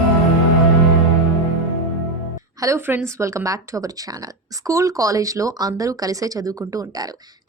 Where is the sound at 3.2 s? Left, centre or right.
Right.